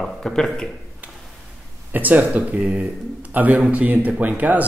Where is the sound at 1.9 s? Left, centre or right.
Right.